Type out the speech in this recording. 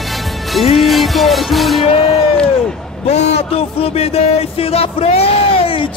Igor Julião bota o Fluminense na frente.